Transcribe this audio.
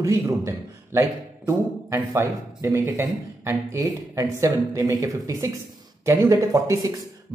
Regroup them, like 2 and 5, they make a 10, and 8 and 7, they make a 56. Can you get a 46?